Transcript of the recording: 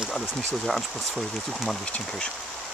Ist alles nicht so sehr anspruchsvoll. Wir suchen mal einen richtigen Cache.